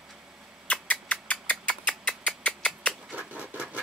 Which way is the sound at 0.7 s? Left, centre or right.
Left.